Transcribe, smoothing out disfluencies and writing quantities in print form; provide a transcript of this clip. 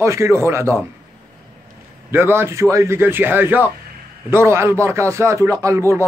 بقاوش كيلوحوا العظام. دابا انت شو اللي قال شي حاجة دوروا على البركاسات ولا قلبوا.